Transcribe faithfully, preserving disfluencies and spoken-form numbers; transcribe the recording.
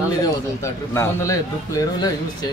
ఇదే వదులుతా. డ్రిప్ మందులే, డ్రిప్పులు ఎరువులే యూజ్.